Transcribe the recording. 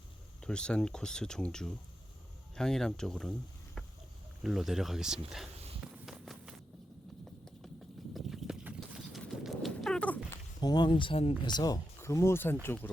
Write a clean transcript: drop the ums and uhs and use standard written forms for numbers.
돌산 코스 종주 향일암 쪽으로는 일로 내려가겠습니다. 봉황산에서 금오산 쪽으로.